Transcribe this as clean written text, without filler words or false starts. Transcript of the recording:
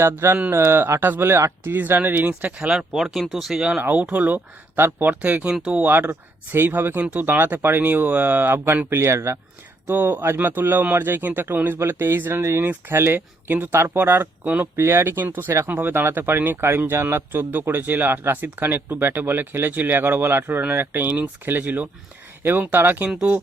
জাদরান 28 বলে 38 রানের ইনিংসটা খেলার পর কিন্তু সে যখন আউট হলো, তারপর থেকে কিন্তু আর সেইভাবে কিন্তু দাঁড়াতে পারেনি আফগান প্লেয়াররা। তো আজমাতুল্লাহ ওমারজাই কিন্তু একটা 19 বলে 23 রানের ইনিংস খেলে, কিন্তু তারপর আর কোনো প্লেয়ারই কিন্তু সেরকমভাবে দাঁড়াতে পারেনি। কারিম জান্নাত 14 করেছিল, আর রাশিদ খান একটু ব্যাটে বলে খেলেছিল, 11 বল 18 রানের একটা ইনিংস খেলেছিল এবং তারা কিন্তু।